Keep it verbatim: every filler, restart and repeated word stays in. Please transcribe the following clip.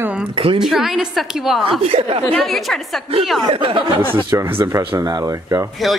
Cleaning? Trying to suck you off. Now you're trying to suck me off. This is Jonah's impression of Natalie. Go. Hell.